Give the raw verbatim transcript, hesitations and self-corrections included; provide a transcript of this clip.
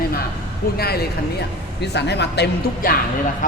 ให้มาพูดง่ายเลยคันนี้นิสสันให้มาเต็มทุกอย่างเลยละครับ